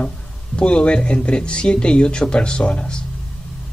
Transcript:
Pudo ver entre 7 y 8 personas.